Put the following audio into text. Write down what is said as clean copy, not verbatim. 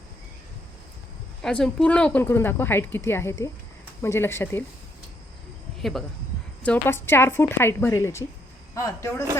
अजून पूर्ण ओपन करून दाखव, हाईट किती आहे ते, म्हणजे लक्षात येईल. हे बघा, जवळपास 4 फूट हाईट भरेल याची. हा, तेवढंच.